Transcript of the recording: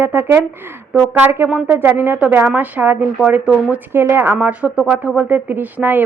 থাকে। তো কার কেমন তা জানি না, তবে আমার সারাদিন পরে তরমুজ খেলে আমার সত্য কথা বলতে তৃষ্ণা।